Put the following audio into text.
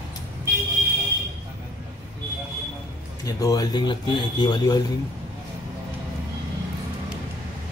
ये दो oil ring लगती है, एक ये वाली ऑयल रिंग।